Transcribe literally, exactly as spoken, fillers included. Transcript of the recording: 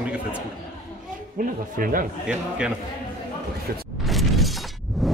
Mir gefällt's gut. Wunderbar, vielen Dank. Ja, gerne.